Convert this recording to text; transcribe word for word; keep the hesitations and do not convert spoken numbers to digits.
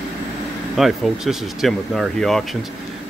Hi folks, this is Tim with Narhi Auctions.